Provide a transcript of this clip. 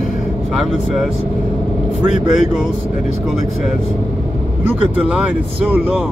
Simon says, free bagels, and his colleague says, look at the line, it's so long.